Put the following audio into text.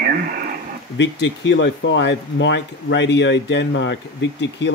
Victor Kilo 5, Mike Radio Denmark. Victor Kilo.